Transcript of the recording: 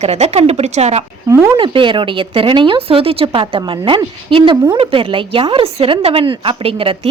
கண்டுபிடிச்சாராம். 3 பேருடைய திறனையும் சோதிச்சு பார்த்த மன்னன் இந்த 3 பேர்ல யாரு சிறந்தவன் அப்படிங்கிற